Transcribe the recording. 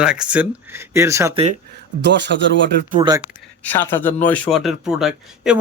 রাখছেন। এর সাথে 10,000 ওয়াটের প্রোডাক্ট, 7,900 ওয়াটের প্রোডাক্ট এবং